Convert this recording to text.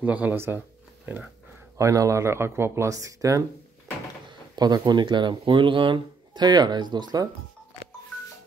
Xudo xohlasa, mana oynalari akvaplastikdan, podokонникlar ham qo'yilgan. Tayyor, aziz do'stlar.